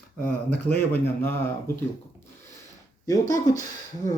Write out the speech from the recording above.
наклеювання на бутилку. І отак от.